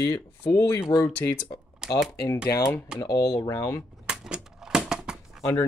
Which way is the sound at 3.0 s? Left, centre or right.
Left.